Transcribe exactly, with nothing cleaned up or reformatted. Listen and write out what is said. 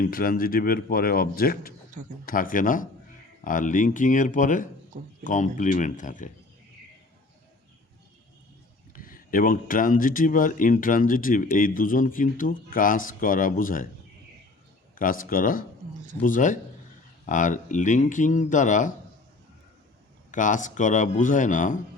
ইনট্রানজিটিভের পরে অবজেক্ট থাকে না। থাকে না, আর লিঙ্কিংয়ের পরে কমপ্লিমেন্ট থাকে। এবং ট্রানজিটিভ আর ইনট্রানজিটিভ এই দুজন কিন্তু কাজ করা বোঝায়, কাজ করা বোঝায়। আর লিঙ্কিং দ্বারা কাজ করা বোঝায় না।